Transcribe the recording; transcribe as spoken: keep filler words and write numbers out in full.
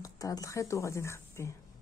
نقطع هذا الخيط وغادي نخبيه.